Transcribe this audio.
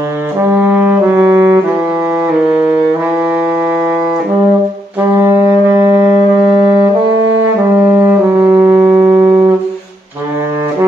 (no speech)